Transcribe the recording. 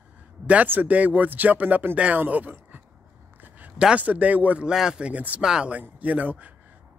That's a day worth jumping up and down over. That's a day worth laughing and smiling, you know.